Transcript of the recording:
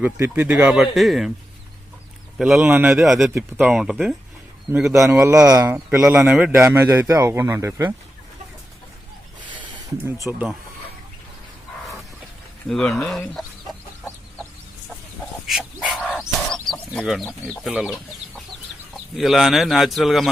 తిప్పిద్ది కాబట్టి పిల్లలను అనేది అదే తిప్పుతూ ఉంటుంది. మీకు దానివల్ల పిల్లలు అనేవి డ్యామేజ్ అయితే అవ్వకుండా ఉంటాయి ఫ్రెండ్స్. చూద్దాం. ఇదిగోండి, ఇదిగోండి ఈ పిల్లలు ఇలానే న్యాచురల్గా.